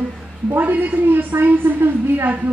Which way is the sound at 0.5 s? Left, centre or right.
Right.